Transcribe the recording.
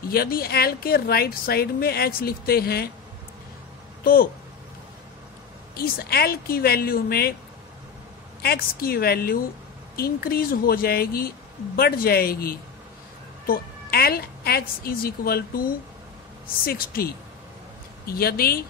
यदि L के right side में x लिखते हैं तो इस L की वैल्यू में x की वैल्यू इंक्रीज हो जाएगी, बढ़ जाएगी। तो Lx is equal to 60। यदि